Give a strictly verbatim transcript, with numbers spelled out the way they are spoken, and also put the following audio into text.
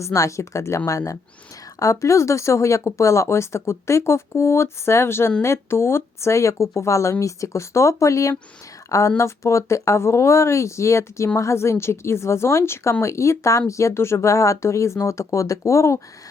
Знахідка для мене. А плюс до всього я купила ось таку тиковку, це вже не тут, це я купувала в місті Костополі. Навпроти Аврори є такий магазинчик із вазончиками, і там є дуже багато різного такого декору.